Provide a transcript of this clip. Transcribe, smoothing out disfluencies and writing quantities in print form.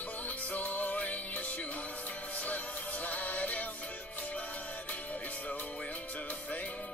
Boots or in your shoes. Slip, sliding, slip, sliding. It's the winter thing.